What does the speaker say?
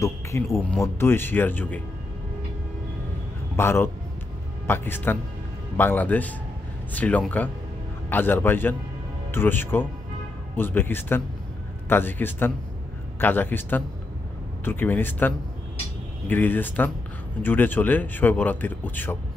দক্ষিণ ও মধ্য এশিয়ার যুগে। ভারত, পাকিস্তান, বাংলাদেশ, শ্রীলঙ্কা, আজারবাইজান, তুরস্ক, Uzbekistan, Tajikistan, Kazakhstan, Turkmenistan, Kyrgyzstan জুড়ে চলে শবে বরাতের উৎসব।